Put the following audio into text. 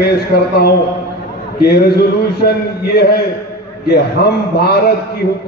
पेश करता हूं कि रेजोल्यूशन ये है कि हम भारत की।